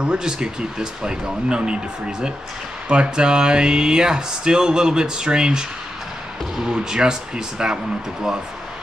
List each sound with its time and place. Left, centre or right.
0.0 s speech: centre